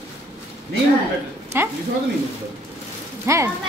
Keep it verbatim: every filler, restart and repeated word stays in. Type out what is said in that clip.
হ্যাঁ হ্যাঁ।